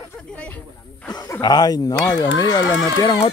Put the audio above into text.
Ay, no, Dios mío, le metieron otro.